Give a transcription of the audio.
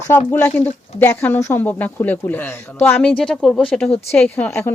সবগুলা কিন্তু দেখানো সম্ভব না খুলে খুলে। তো আমি যেটা করব সেটা হচ্ছে এখন।